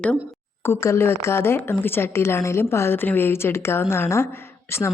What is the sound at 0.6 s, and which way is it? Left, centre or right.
A woman's voice, left.